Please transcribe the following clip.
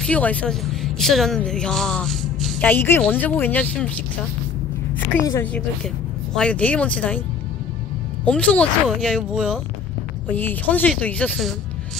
피규어가 있어졌는데, 야, 이 그림 언제 보겠냐? 좀 찍자. 스크린샷 찍을게. 와, 이거 되게 멋지다잉. 엄청 멋져. 야, 이거 뭐야? 이 현실도 있었으면.